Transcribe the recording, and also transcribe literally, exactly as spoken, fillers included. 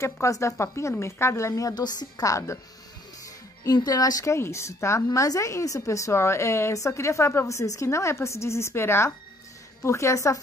Que é por causa da papinha do mercado, ela é meio adocicada. Então, eu acho que é isso, tá? Mas é isso, pessoal. É, só queria falar pra vocês que não é pra se desesperar, porque essa